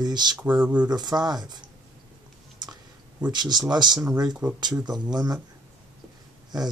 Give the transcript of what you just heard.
Square root of 5, which is less than or equal to the limit as